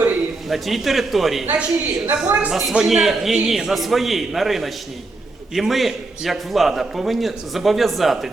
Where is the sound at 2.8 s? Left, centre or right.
Centre.